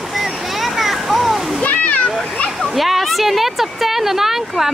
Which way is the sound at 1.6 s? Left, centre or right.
Left.